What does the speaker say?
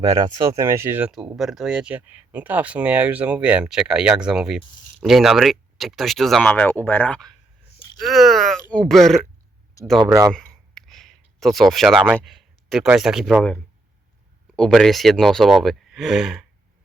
Ubera, co ty myślisz, że tu Uber dojedzie? No tak, w sumie ja już zamówiłem. Czekaj, jak zamówiłem? Dzień dobry, czy ktoś tu zamawiał Ubera? Uber. Dobra. To co, wsiadamy? Tylko jest taki problem. Uber jest jednoosobowy.